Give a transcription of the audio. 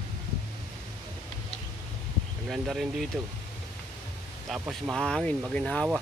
Maganda rin dito. Tapos mahangin, maginhawa.